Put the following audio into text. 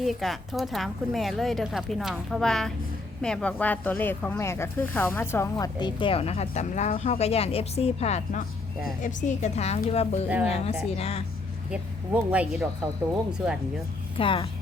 กะโทรถามคุณแม่เลยเด้อค่ะพี่น้อง เพราะว่าแม่บอกว่าตัวเลขของแม่ก็คือเขามาสองงวดติดแล้วนะคะตำเล่าเฮาก็ย่าน FC พลาดเนาะ จ้ะ FC ก็ถามอยู่ว่าเบอร์อีหยังจังซี่นะ เฮ็ดวงไว้อยู่ดอกเขาตัววงส่วนอยู่ ค่ะ